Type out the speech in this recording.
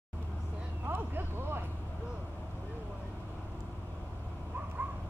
Sit. Oh, good boy. Good boy.